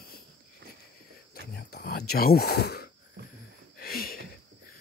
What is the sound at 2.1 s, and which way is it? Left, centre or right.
Speech, left.